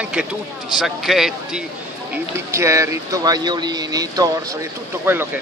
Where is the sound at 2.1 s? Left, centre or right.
Centre.